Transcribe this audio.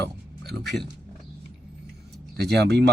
အဲ့လိုဖြစ်သင်္ကြန်ပြီးမှ။